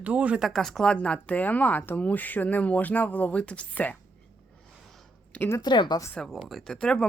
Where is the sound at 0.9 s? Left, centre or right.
Left.